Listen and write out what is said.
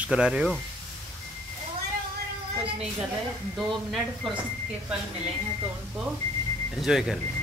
करा रहे हो? कुछ नहीं कर रहे, 2 मिनट फुर्सत के पल मिले हैं तो उनको एंजॉय कर रहे।